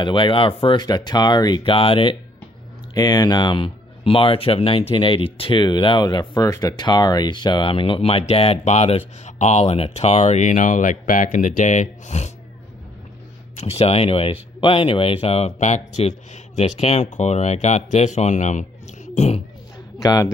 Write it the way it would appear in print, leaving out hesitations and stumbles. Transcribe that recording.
The way, our first Atari got it in March of 1982. That was our first Atari. So, I mean, my dad bought us all an Atari, you know, like back in the day. So anyways, back to this camcorder. I got this one, got